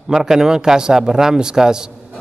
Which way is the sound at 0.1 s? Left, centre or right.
Centre.